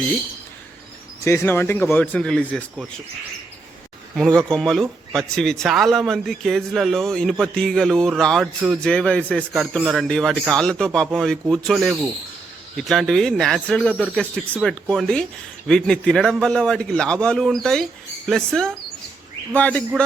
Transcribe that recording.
చేసినామంటే ఇంకా బర్డ్స్ని రిలీజ్ చేసుకోవచ్చు. మునగ కొమ్మలు పచ్చివి. చాలామంది కేజీలలో ఇనుప తీగలు, రాడ్స్, జేవైర్స్ వేసి కడుతున్నారండి. వాటి కాళ్ళతో పాపం అవి కూర్చోలేవు. ఇట్లాంటివి న్యాచురల్గా దొరికే స్టిక్స్ పెట్టుకోండి. వీటిని తినడం వల్ల వాటికి లాభాలు ఉంటాయి, ప్లస్ వాటికి కూడా.